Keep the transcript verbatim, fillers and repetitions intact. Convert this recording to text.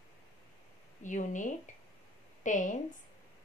Unit, tens.